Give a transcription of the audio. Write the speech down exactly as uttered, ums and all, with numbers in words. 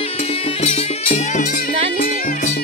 नानी।